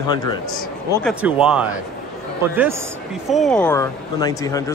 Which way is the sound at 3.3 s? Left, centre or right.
Centre.